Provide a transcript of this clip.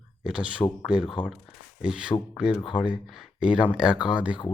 এটা শুক্রের ঘর। এই শুক্রের ঘরে এইরকম একাধিক।